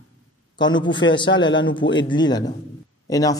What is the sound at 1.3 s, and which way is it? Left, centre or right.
Speech, left.